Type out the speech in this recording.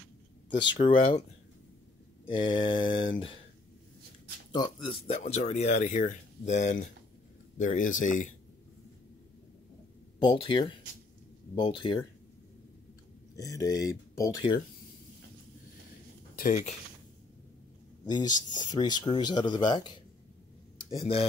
This screw out, and oh, that one's already out of here. Then there is a bolt here, bolt here, and a bolt here. Take these three screws out of the back, and then